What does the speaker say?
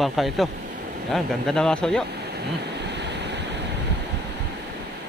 Bangka ito. Yan, ganda na mga soyo.